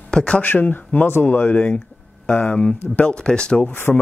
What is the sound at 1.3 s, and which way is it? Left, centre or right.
Speech, left.